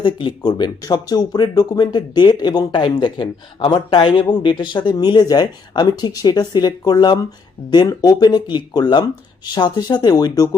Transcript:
Click করবেন। সবচেয়ে উপরের ডকুমেন্টের ডেট এবং টাইম দেখেন, আমার টাইম এবং ডেটের সাথে মিলে যায়, আমি ঠিক সেটা সিলেক্ট করলাম, দেন ওপেনে ক্লিক করলাম। সাথে সাথে ওই